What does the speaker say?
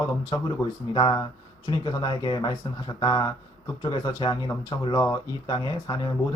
넘쳐 흐르고 있습니다. 주님께서 나에게 말씀하셨다. 북쪽에서 재앙이 넘쳐 흘러 이 땅에 사는 모든